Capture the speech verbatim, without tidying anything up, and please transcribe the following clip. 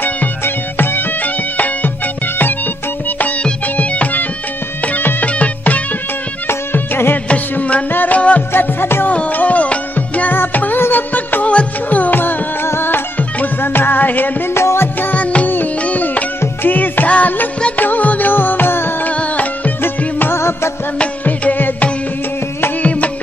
ڪنهن دشمن روڪ ڇڏيو يا پاڻ پڪو ٿيو آ، مون سان ناهي مليو جاني ٿي سال سڄو ويو آ، مٺي محبت مٺڙي جي.